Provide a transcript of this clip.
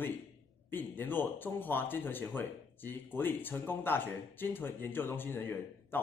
理，并联络中华鲸豚协会及国立成功大学鲸豚研究中心人员到。